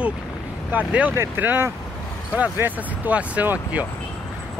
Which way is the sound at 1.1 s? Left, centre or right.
Right.